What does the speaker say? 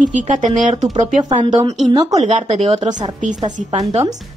Significa tener tu propio fandom y no colgarte de otros artistas y fandoms?